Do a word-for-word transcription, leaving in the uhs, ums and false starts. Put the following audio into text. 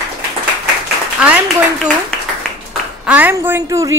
I am going to I am going to read.